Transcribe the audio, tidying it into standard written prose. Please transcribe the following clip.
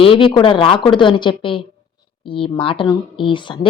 ఏవి కూడా రాకూడదు అని చెప్పే ఈ మాటను, ఈ సందేశం.